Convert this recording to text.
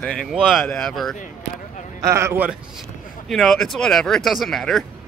Thing, whatever. I don't even What, you know, it's whatever. It doesn't matter.